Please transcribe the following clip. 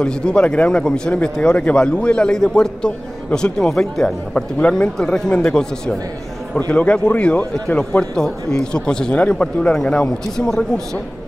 Solicitud para crear una comisión investigadora que evalúe la ley de puertos los últimos 20 años, particularmente el régimen de concesiones, porque lo que ha ocurrido es que los puertos y sus concesionarios en particular han ganado muchísimos recursos.